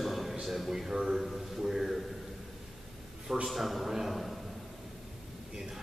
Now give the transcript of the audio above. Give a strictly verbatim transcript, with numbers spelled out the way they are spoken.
Testimonies have we heard where first time around in